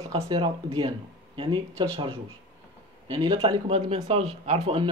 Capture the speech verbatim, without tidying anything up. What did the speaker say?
القصيرة ديالنا، يعني حتى لشهر جوج. يعني الا طلع لكم هذا ال message عرفوا ان.